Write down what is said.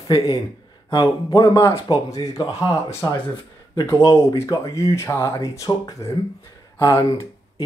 Fit in. Now, one of Mark's problems is he's got a heart the size of the globe. He's got a huge heart, and he took them and